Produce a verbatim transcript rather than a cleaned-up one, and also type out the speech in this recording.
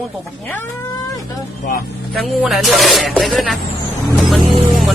ตัวแบบง่าย ว่า แต่งูน่ะเรืองแสงได้ด้วยนะ เหมือนงูเหมือน